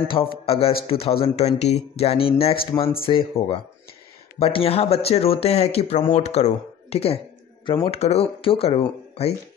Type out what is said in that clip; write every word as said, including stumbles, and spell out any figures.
Of August two thousand twenty, यानी next month से होगा। बट यहाँ बच्चे रोते हैं कि प्रमोट करो, ठीक है, प्रमोट करो, क्यों करो भाई?